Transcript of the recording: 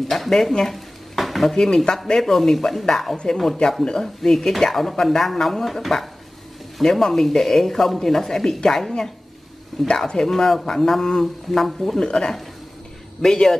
Tắt bếp nha. Mà khi mình tắt bếp rồi mình vẫn đảo thêm một chập nữa, vì cái chảo nó còn đang nóng đó các bạn. Nếu mà mình để không thì nó sẽ bị cháy nha. Mình đảo thêm khoảng 5 phút nữa đã. Bây giờ.